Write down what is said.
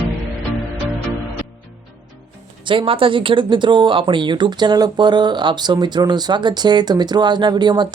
જય માતાજી ખેડૂત મિત્રો, આપણી યુટ્યુબ ચેનલ ઉપર આપ સૌ મિત્રોનું સ્વાગત છે. તો મિત્રો, આજના વિડીયોમાં